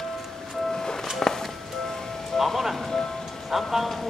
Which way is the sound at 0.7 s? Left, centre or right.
Left.